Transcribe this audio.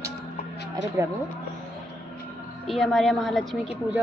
अरे प्रभु, ये हमारे यहाँ महालक्ष्मी की पूजा।